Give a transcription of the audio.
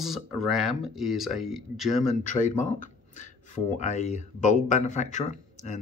Osram is a German trademark for a bulb manufacturer, and